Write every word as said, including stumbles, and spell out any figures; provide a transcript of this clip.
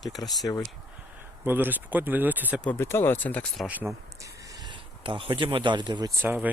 Який красивий. Було дуже спекотно, листя все пооблітало, але це не так страшно. Так, ходімо далі дивитися.